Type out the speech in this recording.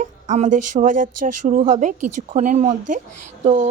আমাদের শোভাযাত্রা শুরু হবে কিছুক্ষণের মধ্যে। তো।